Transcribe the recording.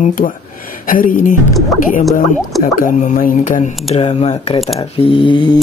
Tua. Hari ini Ki Abang akan memainkan drama kereta api.